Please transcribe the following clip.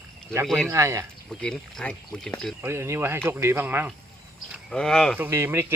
ยักษ์ไว้ให้อ้ายอ่ะ บ่กิ๋น อ้ายบ่กิ๋นกลืน เฮ้ย อันนี้ไว้ให้โชคดีบ้างมั้ง เออ โชคดีไม่ได้กิ